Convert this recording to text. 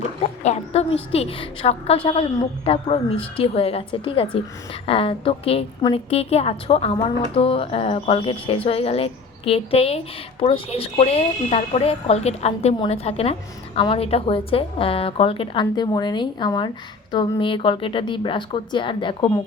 এত মিষ্টি, সকাল সকাল মুখটা পুরো মিষ্টি হয়ে গেছে, ঠিক আছে। তো কে কে কে আছো আমার মতো কলগেট শেষ হয়ে গেলে কেটে পুরো শেষ করে তারপরে কলগেট আনতে মনে থাকে না? আমার এটা হয়েছে, কলগেট আনতে মনে নেই আমার। তো মেয়ে কলগেটটা দিয়ে ব্রাশ করছে, আর দেখো মুখ।